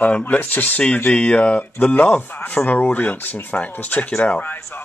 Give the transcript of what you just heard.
Let's just see the love from her audience, in fact. Let's check it out.